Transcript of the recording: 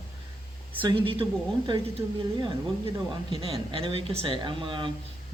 So hindi to buong 32 million. Huwag niyo daw angkinin. Anyway kasi ang mga